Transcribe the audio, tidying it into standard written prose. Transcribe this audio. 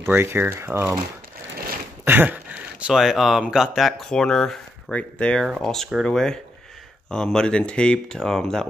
Break here. So I got that corner right there all squared away, mudded and taped. That